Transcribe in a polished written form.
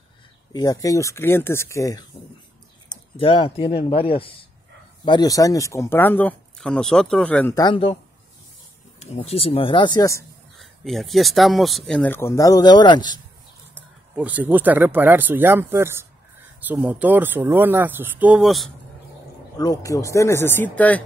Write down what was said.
Y aquellos clientes que ya tienen varios años comprando con nosotros, rentando, muchísimas gracias. Y aquí estamos en el condado de Orange. Por si gusta reparar su jumpers, su motor, su lona, sus tubos, lo que usted necesite.